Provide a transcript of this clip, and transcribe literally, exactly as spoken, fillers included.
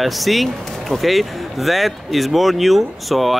Seeing. Okay, that is more new, so.